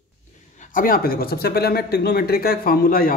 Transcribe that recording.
अब यहाँ पे देखो, सबसे पहले हमें ट्रिग्नोमेट्री का एक फार्मूला याद।